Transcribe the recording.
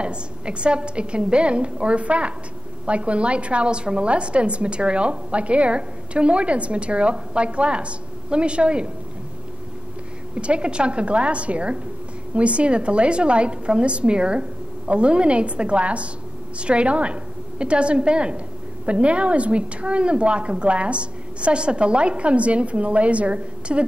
Except it can bend or refract, like when light travels from a less dense material, like air, to a more dense material, like glass. Let me show you. We take a chunk of glass here, and we see that the laser light from this mirror illuminates the glass straight on. It doesn't bend. But now as we turn the block of glass such that the light comes in from the laser to the